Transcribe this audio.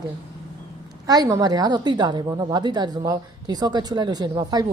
အဲ့ဒီမှာမှတရားတော့တိတာတယ်ပေါ့နော်။ဘာတိတာတယ်ဆိုမှဒီ socket ချွတ်လိုက်လို့ရှိရင်ဒီမှာ5